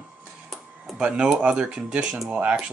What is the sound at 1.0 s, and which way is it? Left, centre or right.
Speech, centre.